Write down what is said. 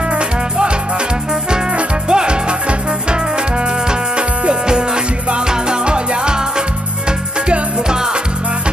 Vai! Vai! Eu vou na Timbalada, olha, canto mar.